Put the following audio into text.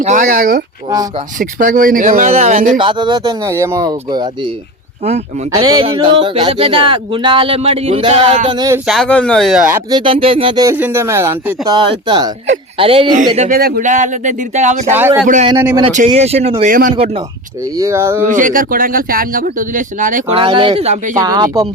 ఆగు, six pack పోయి నీకు. ఏమైనా అవన్నీ ఖాతాలో ఏమో అది. అరే నేను పెద్ద పెద్ద గుండాలు ఎమ్మడి తిరుగుతా. షాక్ ఆపరేట్ అంటే తెలిసిందే మీద అంత ఇత్తా ఇత్తా. అరే నేను పెద్ద పెద్ద గుండాలతో తిరుగుతా కాబట్టి. ఇప్పుడు ఆయన ఏమైనా చెయ్యేసిండు, నువ్వేమనుకుంటున్నావు? చెయ్యి కాదు. శేఖర్ కొడంగల్ ఫ్యాన్ కాబట్టి వదిలేస్తున్నా. అరే కొడంగల్ అయితే చంపేసి. పాపం.